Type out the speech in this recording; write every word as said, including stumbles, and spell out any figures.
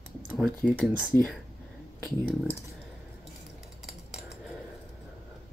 What you can see.